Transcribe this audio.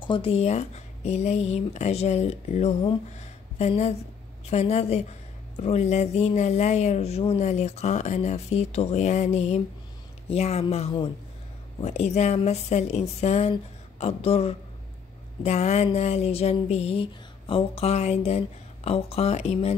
قضي إليهم أجلهم فنذر الذين لا يرجون لقاءنا في طغيانهم يعمهون. وإذا مس الإنسان الضر دعانا لجنبه أو قاعدا أو قائما.